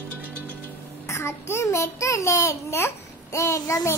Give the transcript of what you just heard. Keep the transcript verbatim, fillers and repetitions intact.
खाती में तो लेने।